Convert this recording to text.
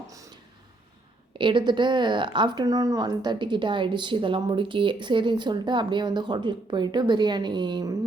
எடுத்துகிட்டு ஆஃப்டர்நூன் 1:30 கிட்ட ஆகிடுச்சு இதெல்லாம் முடிக்கி. சரின்னு சொல்லிட்டு அப்படியே வந்து ஹோட்டலுக்கு போயிட்டு பிரியாணி.